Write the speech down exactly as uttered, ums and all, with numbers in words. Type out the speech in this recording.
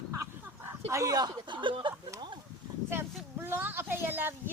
Ay, ah. C'est un truc blanc, après il y a la.